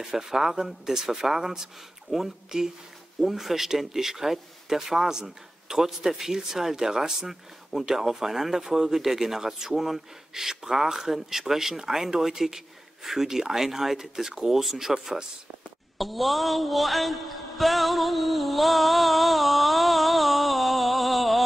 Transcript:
Des Verfahrens und die Unverständlichkeit der Phasen, trotz der Vielzahl der Rassen und der Aufeinanderfolge der Generationen, sprechen eindeutig für die Einheit des großen Schöpfers. Allahu Akbar, Allah.